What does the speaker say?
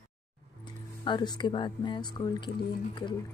और उसके बाद मैं स्कूल के लिए निकल।